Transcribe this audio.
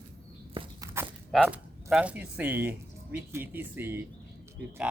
ครับ ครั้งที่ 4 วิธีที่ 4 คือการ